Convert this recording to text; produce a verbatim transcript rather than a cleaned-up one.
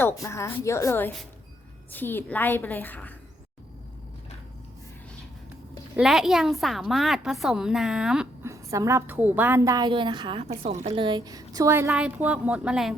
จกนะคะ เยอะเลย ฉีดไล่ไปเลยค่ะ และยังสามารถผสมน้ำสำหรับถูบ้านได้ด้วยนะคะ ผสมไปเลยช่วยไล่พวกมดแมลง